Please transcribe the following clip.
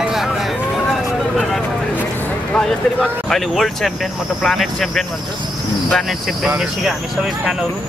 अहिले world champion, म त प्लानेट च्याम्पियन भन्छु। प्लानेट च्याम्पियन मेसीका हामी सबै फ्यानहरू।